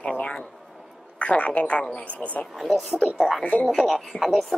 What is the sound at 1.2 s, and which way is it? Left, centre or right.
A woman's voice, left.